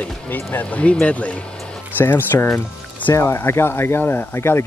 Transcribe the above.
Meat medley. Meat medley. Sam's turn. Sam, I gotta.